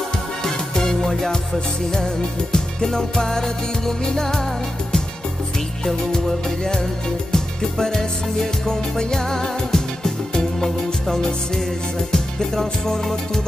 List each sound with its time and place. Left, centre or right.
0.4 s music: centre
2.5 s music: left
7.3 s music: centre